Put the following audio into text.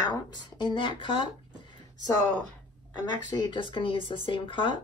Out in that cup. So I'm actually just going to use the same cup.